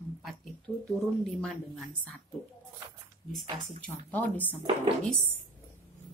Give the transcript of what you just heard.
4 itu turun 5 dengan 1. Miss kasih contoh di semponis.